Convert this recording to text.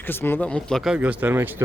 Kısmını da mutlaka göstermek istiyorum.